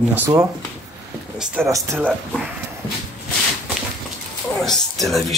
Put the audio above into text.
Niosło. Jest teraz tyle. Jest tyle.